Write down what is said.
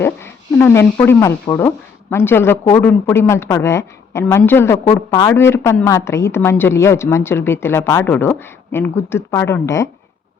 ನಾನು ನೆನ್ ಪೊಡಿ ಮಲ್ಪೊಡು. ಮಂಜೊಲ್ದ ಕೋಡುನ್ ಪೊಡಿ ಮಲ್ತ್ ಪಾಡುವೆ. ಯಾನ್ ಮಂಜೊಲ್ದ ಕೋಡು ಪಾಡುವೆರ್ ಪಂದ್ ಮಾತ್ರ ಈತ್ ಮಂಜೊಲ್ ಯಾವ್ಜಿ, ಮಂಜೊಲ್ ಬೇತೆಲ ಪಾಡೊಡು. ನೆನ್ ಗುದ್ದುದ್ ಪಾಡೊಂಡೆ.